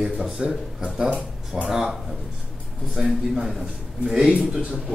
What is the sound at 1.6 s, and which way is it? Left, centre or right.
Speech, centre.